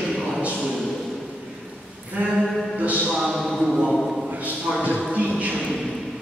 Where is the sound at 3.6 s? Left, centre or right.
Centre.